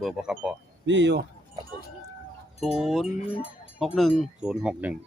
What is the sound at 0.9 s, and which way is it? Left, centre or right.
Speech, right.